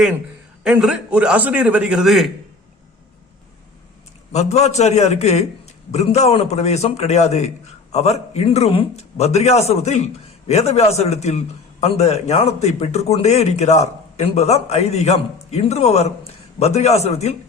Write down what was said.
என்று ஒரு அசரீரி வருகிறது. மத்வாச்சாரியாருக்கு பிருந்தாவன பிரவேசம் கிடையாது. அவர் இன்றும் பத்ரிகாசிரமத்தில் வேதவியாசரிடத்தில் அந்த ஞானத்தை பெற்றுக்கொண்டே இருக்கிறார் என்பதுதான் ஐதீகம். இன்றும் அவர் பத்ரிகாசிரமத்தில்